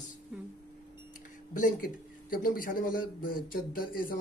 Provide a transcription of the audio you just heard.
Blanket, जो अपना बिछाने वाला चद्दर, ये सब।